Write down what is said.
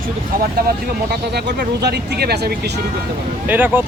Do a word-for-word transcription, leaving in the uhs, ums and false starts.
শুধু খাবার দাবার দিবে, মোটা তাজা করবে, রোজার ঈদ থেকে বেচা বিক্রি শুরু করতে পারবে। এটা কত?